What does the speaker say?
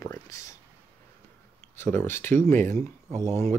So there was two men along with